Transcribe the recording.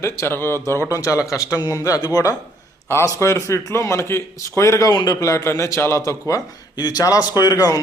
చెరగ దొరకటం చాలా కష్టంగా ఉంది. అది కూడా ఆ స్క్వేర్ ఫీట్లో మనకి స్క్వేర్గా ఉండే ప్లాట్లు అనేవి చాలా తక్కువ. ఇది చాలా స్క్వేర్గా ఉంది.